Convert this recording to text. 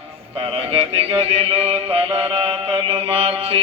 తరగతి గదిలో తలరాతలు మార్చి.